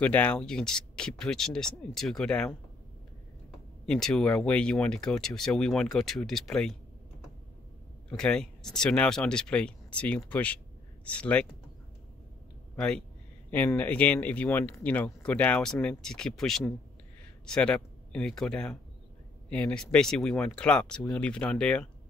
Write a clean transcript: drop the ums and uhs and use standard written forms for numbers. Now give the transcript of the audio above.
Go down, you can just keep pushing this until go down into where you want to go to. So we want to go to display. Okay, so now it's on display. So you can push select, right? And again, if you want, go down or something, just keep pushing setup and it go down. And it's basically we want clock, so we're gonna leave it on there.